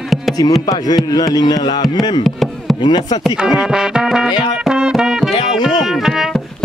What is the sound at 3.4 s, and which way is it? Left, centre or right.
Music, centre.